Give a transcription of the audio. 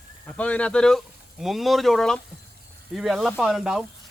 അപ്പോൾ ഇതിനകത്തൊരു 300 ചോടോളം ഈ വെള്ളപ്പാവലുണ്ടാവും.